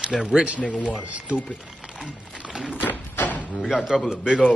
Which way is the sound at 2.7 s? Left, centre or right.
Left.